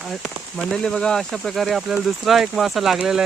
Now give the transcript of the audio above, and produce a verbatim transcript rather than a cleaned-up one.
मंडळी बघा, अशा प्रकारे आपल्याला दुसरा एक मासा लागलेला आहे.